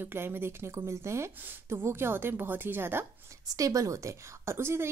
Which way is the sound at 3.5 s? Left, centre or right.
Right.